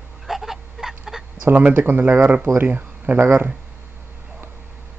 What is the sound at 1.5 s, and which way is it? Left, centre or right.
Speech, right.